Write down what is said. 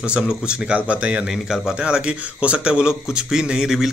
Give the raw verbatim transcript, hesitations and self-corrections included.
से हम लोग कुछ निकाल पाते हैं या नहीं निकाल पाते हैं। हालांकि हो सकता है वो लोग कुछ भी नहीं रिवील।